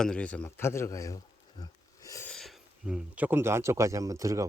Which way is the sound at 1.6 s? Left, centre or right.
Centre.